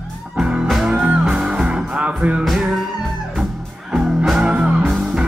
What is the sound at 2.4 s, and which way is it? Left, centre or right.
Music, centre.